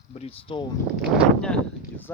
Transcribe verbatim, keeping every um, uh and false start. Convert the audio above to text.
Bridgestone літня.